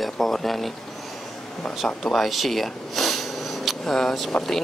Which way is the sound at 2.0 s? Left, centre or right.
Centre.